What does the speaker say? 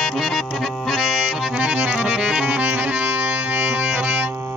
(no speech)